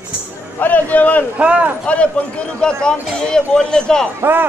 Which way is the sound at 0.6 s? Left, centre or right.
Left.